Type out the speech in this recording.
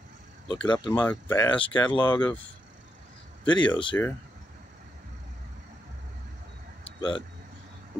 Look it up in my vast catalog of videos here. But I'm